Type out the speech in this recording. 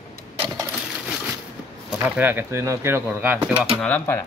Pues espera, que estoy no quiero colgar, que bajo una lámpara.